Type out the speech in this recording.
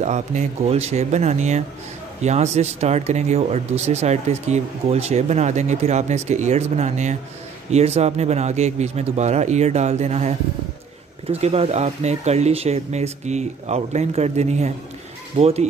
आपने गोल शेप बनानी है। यहाँ से स्टार्ट करेंगे और दूसरी साइड पे इसकी गोल शेप बना देंगे। फिर आपने इसके ईयर्स बनाने हैं। ईयर्स आपने बना के एक बीच में दोबारा ईयर डाल देना है। फिर उसके बाद आपने कर्ली शेप में इसकी आउटलाइन कर देनी है। बहुत ही।